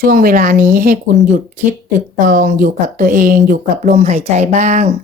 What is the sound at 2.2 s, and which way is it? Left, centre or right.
Speech, right.